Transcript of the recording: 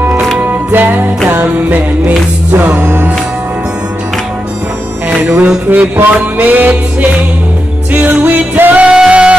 Then I met Miss Jones, and we'll keep on meeting till we die.